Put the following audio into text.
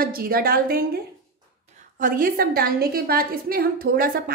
जीरा डाल देंगे। और ये सब डालने के बाद इसमें हम थोड़ा सा